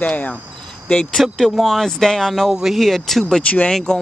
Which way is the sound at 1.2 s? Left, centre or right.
Centre.